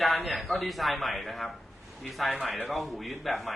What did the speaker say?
จานเนี่ยก็ดีไซน์ใหม่นะครับ ดีไซน์ใหม่แล้วก็หูยึดแบบใหม่